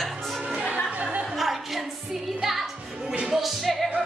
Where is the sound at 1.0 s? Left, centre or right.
Right.